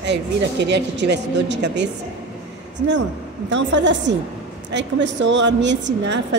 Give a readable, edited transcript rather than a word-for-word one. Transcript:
A Elvira queria que tivesse dor de cabeça. Disse, não, então faz assim. Aí começou a me ensinar a